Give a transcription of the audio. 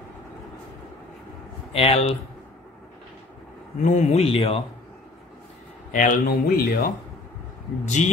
એલનું મૂલ્ય જી.